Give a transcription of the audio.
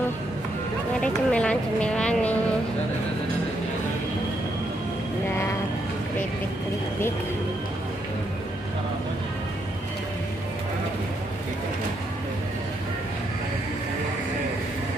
Ini ada cemilan-cemilan nih. Ada keripik-keripik.